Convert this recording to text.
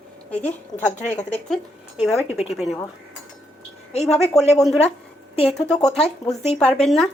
এই যে ঝরঝরে হয়ে গেছে, দেখছেন? এইভাবে টিপে টিপে নেব। এইভাবে করলে বন্ধুরা তেতো তো কোথায় বুঝতেই পারবেন না।